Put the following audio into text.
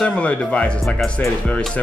Similar devices, like I said, it's very similar.